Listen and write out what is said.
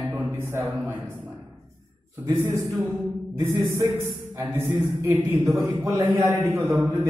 And 27 minus 9. So this is 2, this is 6 and this is 18. देखो equal नहीं आ रही, equal.